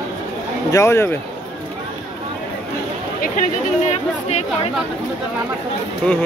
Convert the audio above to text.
যাওয়া যাবে। এখানে যদি উনি এখন স্টে করে তখন। হুম।